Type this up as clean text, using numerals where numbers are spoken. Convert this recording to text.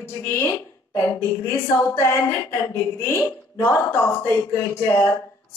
Between 10 degree south and 10 degree north of the equator.